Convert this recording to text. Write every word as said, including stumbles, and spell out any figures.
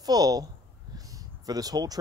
Full for this whole trip.